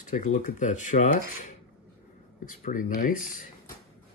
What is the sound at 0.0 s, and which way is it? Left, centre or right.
Speech, left.